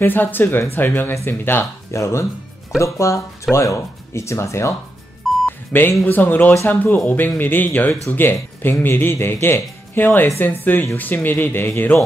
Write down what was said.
회사 측은 설명했습니다. 여러분, 구독과 좋아요 잊지 마세요. 메인 구성으로 샴푸 500ml 12개, 100ml 4개, 헤어 에센스 60ml 4개로.